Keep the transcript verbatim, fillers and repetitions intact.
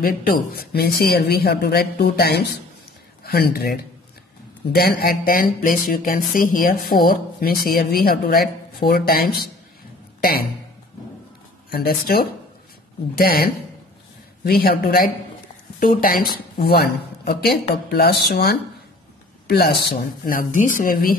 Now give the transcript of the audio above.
Be two, means here we have to write two times hundred. Then at ten place you can see here four, means here we have to write four times ten. Understood? Then we have to write two times one. Okay, so plus one plus one. Now this way we